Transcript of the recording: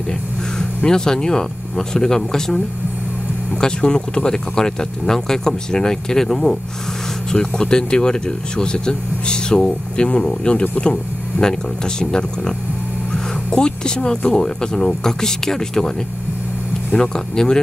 で、皆さんには、それが昔のね、昔風の言葉で書かれたって難解かもしれないけれども、そういう古典と言われる小説、思想というものを読んでいくことも何かの足しになるかな。こう言ってしまうと、やっぱその学識ある人がね、夜中眠れ